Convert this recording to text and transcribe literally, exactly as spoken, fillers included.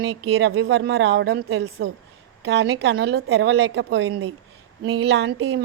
రవివర్మ రావడం తెలుసు. కానీ కనులు తెరవలేకపోయింది. నీలాంటి.